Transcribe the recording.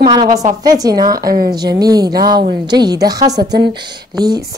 على وصفاتنا الجميلة والجيدة خاصة.